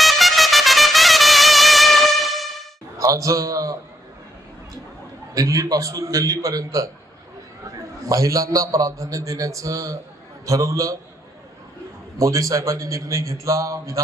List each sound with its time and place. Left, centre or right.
0.0 s trumpet: centre
3.0 s a man's voice: right
5.3 s a man's voice: right
8.1 s a man's voice: right
12.1 s a man's voice: right